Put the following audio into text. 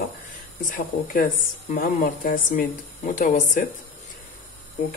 نسحقوا كاس معمر تاع سميد متوسط.